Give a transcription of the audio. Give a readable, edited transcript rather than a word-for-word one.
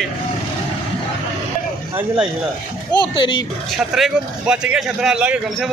हाँ जी, लाई। ओ तेरी, छतरे को बच गया छतरा, अल्लाह के हुक्म से।